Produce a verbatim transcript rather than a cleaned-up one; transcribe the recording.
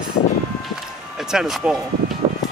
A tennis ball.